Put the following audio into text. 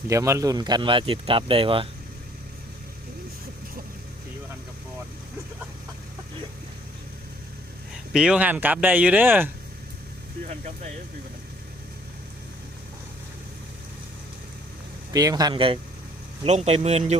เดี๋ยวมาลุ้นกันว่าจิตกลับได้บ่ ปีวันกับบอล ปีของหันกลับได้อยู่เด้อ ปีหันกลับได้ปีวัน ปีของหันก็ลงไปหมื่นอยู่